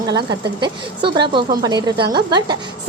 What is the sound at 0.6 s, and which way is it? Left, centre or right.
A woman's voice, centre.